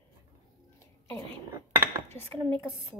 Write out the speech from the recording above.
Anyway, just gonna make a